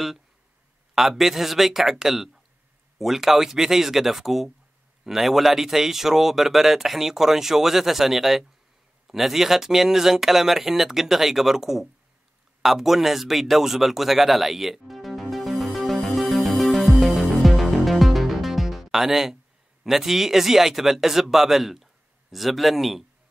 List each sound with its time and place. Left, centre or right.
0.9 s speech: centre
12.6 s a sound: centre
19.8 s speech: centre